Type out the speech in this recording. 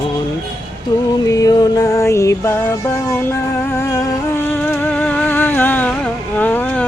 তুমিও নাই বাবাও নাই।